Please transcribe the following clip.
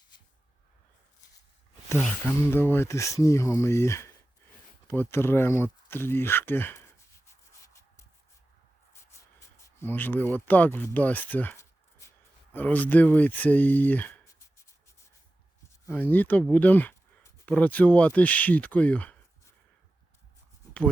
Так, а ну давайте снігом її потремо трішки. Можливо, так вдасться роздивитися її. А ні, то будемо працювати щіткою.